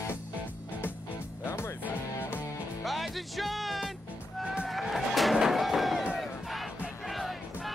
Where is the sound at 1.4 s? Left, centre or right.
Left.